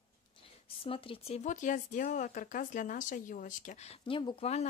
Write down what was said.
Смотрите, и вот я сделала каркас для нашей елочки. Мне буквально